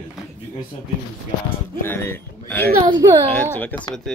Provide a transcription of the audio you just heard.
Du 1 centime jusqu'à 2 Allez, arrête, arrête, tu vas casser la tête.